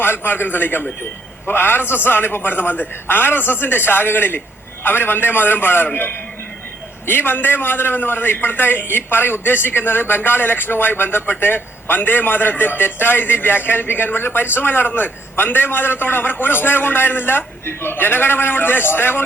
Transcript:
ആത്മാർത്ഥം തെളിയിക്കാൻ പറ്റുമോ? ഇപ്പൊ RSS ആണ് ഇപ്പൊ പറയുന്നത്. RSSന്റെ ശാഖകളിൽ അവർ വന്ദേ മാതരം പാടാറുണ്ടോ? ഈ വന്ദേ മാതരം എന്ന് പറയുന്നത് ഇപ്പോഴത്തെ ഈ ഉദ്ദേശിക്കുന്നത് ബംഗാൾ ഇലക്ഷനുമായി ബന്ധപ്പെട്ട് വന്ദേ മാതരത്തെ തെറ്റായ രീതിയിൽ വ്യാഖ്യാനിപ്പിക്കാൻ വേണ്ടി പരിശ്രമം നടന്നത്. വന്ദേ മാതരത്തോട് അവർക്ക് ഒരു സ്നേഹം ഉണ്ടായിരുന്നില്ല, ജനഗണമനോട് സ്നേഹം.